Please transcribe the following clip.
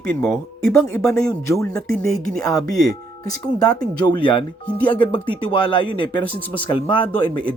Mo, ibang-iba na yung Joel na tinegi ni Abby eh. Kasi kung dating Joel yan, hindi agad magtitiwala yun eh. Pero since mas kalmado and may